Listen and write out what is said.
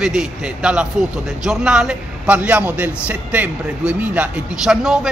Vedete dalla foto del giornale, parliamo del settembre 2019.